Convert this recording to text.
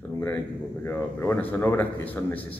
Son un gran equipo, pero bueno, son obras que son necesarias.